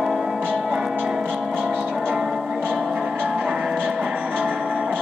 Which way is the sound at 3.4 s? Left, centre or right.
Right.